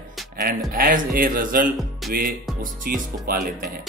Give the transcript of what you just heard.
And as a result वे उस चीज को पा लेते हैं।